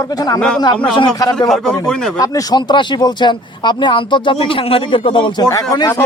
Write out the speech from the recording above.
করছেন, আমরা কিন্তু আপনার সঙ্গে খারাপ ব্যবহার করি না। আপনি সন্ত্রাসী বলছেন, আপনি আন্তর্জাতিক সাংবাদিকের কথা বলছেন। এখনই।